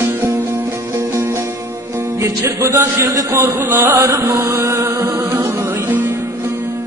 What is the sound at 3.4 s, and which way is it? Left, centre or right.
Chant, right.